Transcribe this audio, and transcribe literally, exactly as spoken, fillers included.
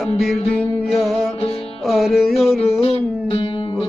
Bir dünya arıyorum.